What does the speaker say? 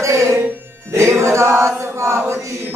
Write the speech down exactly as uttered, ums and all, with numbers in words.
देवदास पावती.